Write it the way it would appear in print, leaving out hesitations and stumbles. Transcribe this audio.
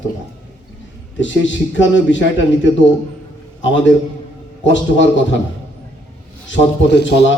তো সেই শিক্ষণীয় বিষয়টা নিতে তো আমাদের কষ্ট হওয়ার কথা না। সৎ পথে চলা।